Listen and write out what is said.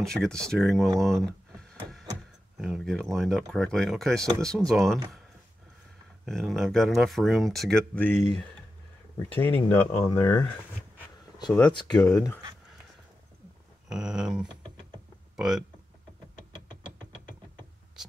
Once you get the steering wheel on and get it lined up correctly. Okay, so this one's on, and I've got enough room to get the retaining nut on there, so that's good. But it's